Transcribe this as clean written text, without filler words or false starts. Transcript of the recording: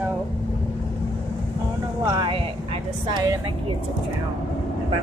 I don't know why I decided to make a YouTube channel.